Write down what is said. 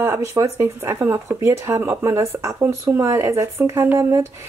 Aber ich wollte es wenigstens einfach mal probiert haben, ob man das ab und zu mal ersetzen kann damit.